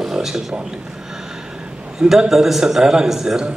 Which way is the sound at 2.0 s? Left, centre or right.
Centre.